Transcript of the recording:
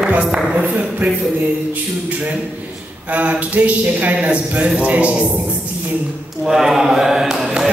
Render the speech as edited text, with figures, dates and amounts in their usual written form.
Pastor Godfrey, pray for the children. Today is Shekinah's birthday. She's 16. Wow.